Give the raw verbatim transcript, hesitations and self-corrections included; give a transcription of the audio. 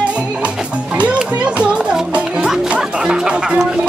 You feel so lonely.